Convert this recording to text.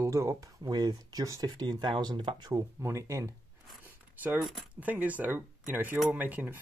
Up with just 15,000 of actual money in. So the thing is though, you know, if you're making